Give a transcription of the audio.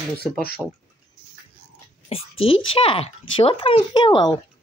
Бусы пошел. Стича, что там делал?